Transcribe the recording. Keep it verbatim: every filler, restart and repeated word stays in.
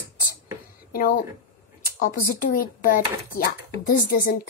You know, opposite to it, but yeah, this doesn't.